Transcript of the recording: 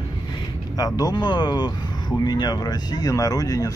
А дома у меня в России, на родине,